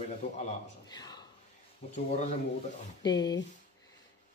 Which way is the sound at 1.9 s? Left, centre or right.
Left.